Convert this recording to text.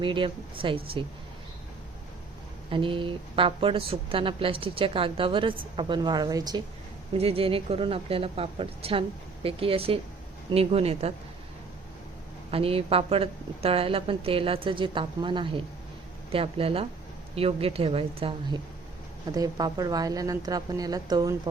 Medium साईजचे. आणि पापड सुकताना प्लॅस्टिकच्या कागदावरच आपण वाळवायचे, म्हणजे जेणेकरून आपल्याला पापड छानपैकी असे निघून येतात. आणि पापड तळायला पण तेलाचं जे तापमान आहे ते आपल्याला योग्य ठेवायचं आहे. आता हे पापड वाळल्यानंतर आपण याला तळून पाहू.